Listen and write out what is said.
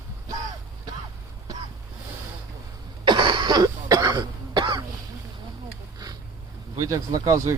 Витяг з наказу.